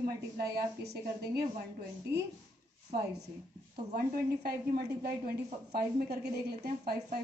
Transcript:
Multiply आप किससे कर देंगे, 125 से। तो 125 की मल्टीप्लाई 25 में करके देख लेते हैं, 5 5।